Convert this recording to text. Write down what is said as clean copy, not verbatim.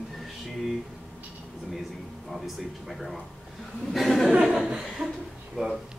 She is amazing, obviously, she's my grandma. Love.